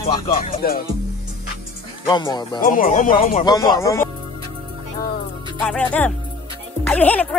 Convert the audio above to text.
Fuck up. One more, bro. One more, one more, one more. One more, one more. Oh, that real deal. Are you hitting it for